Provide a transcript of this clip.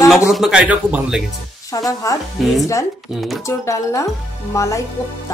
নবরত্ন কারিটা খুব ভালো লেগেছে। সাদা ভাত, ভেজ ডাল, এঁচোড় ডালনা, মালাই কোপ্তা।